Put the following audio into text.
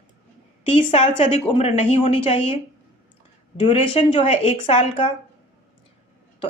30 साल से अधिक उम्र नहीं होनी चाहिए। ड्यूरेशन जो है 1 साल का। तो